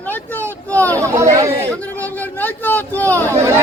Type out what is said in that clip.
నాయకత్వం, చంద్రబాబు గారి నాయకత్వం.